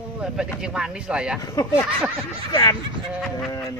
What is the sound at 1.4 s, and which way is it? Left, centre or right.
Speech, left.